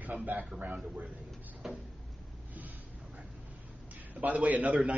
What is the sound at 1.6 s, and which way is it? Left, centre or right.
Cupboard open or close, centre.